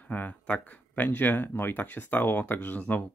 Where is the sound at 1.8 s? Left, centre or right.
Left.